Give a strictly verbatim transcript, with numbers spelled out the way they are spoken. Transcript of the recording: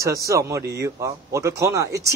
车是我们旅游啊，我的头脑一气。